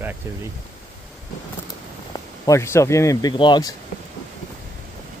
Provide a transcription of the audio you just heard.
Activity. Watch yourself, you any big logs.